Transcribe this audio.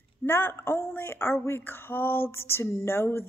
Not only are we called to know